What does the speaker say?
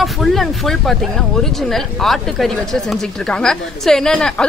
Full and full பார்த்தீங்கன்னா original ஆட்டுக்கறி வச்சு செஞ்சுக்கிட்டு இருக்காங்க. ஸோ என்னென்ன